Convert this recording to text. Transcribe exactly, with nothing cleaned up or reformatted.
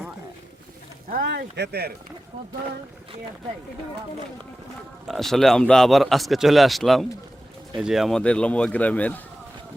আসলে আমরা আবার আজকে চলে আসলাম এই যে আমাদের লম্বা গ্রামের।